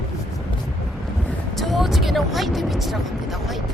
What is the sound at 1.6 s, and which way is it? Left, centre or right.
Speech, centre.